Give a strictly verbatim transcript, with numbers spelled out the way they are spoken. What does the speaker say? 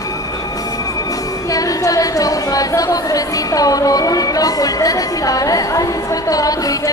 Iar în cele ce urmează vă prezintă onorul blocul de defilare al Inspectoratului.